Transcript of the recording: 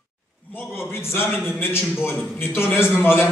Mogao biti zamijenjen nečim boljim. Ni to ne znam, ali ja.